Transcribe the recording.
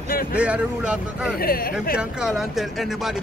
They are the ruler of the earth. Them can call and tell anybody.